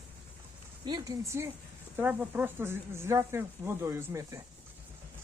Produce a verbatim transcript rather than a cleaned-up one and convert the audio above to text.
І в кінці треба просто зляти водою, змити.